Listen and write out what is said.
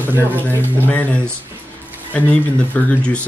And everything, the mayonnaise, and even the burger juice.